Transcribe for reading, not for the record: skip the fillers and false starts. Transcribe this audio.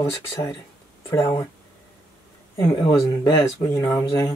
I was excited for that one. It wasn't the best, but you know what I'm saying.